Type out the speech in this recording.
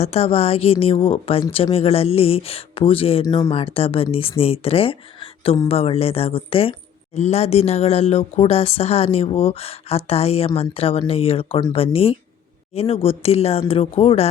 ಸತತವಾಗಿ ನೀವು ಪಂಚಮಿಗಳಲ್ಲಿ ಪೂಜೆಯನ್ನು ಮಾಡ್ತಾ ಬನ್ನಿ ಸ್ನೇಹಿತರೆ, ತುಂಬ ಒಳ್ಳೆಯದಾಗುತ್ತೆ. ಎಲ್ಲ ದಿನಗಳಲ್ಲೂ ಕೂಡ ಸಹ ನೀವು ಆ ತಾಯಿಯ ಮಂತ್ರವನ್ನು ಹೇಳ್ಕೊಂಡು ಬನ್ನಿ. ಏನು ಗೊತ್ತಿಲ್ಲ ಅಂದರೂ ಕೂಡ.